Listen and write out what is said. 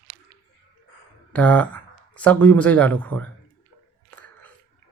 ဒါစကူမစိတ်တာလို့ခေါ်တယ်။